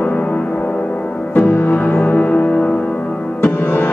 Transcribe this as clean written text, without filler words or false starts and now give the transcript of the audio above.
(no speech)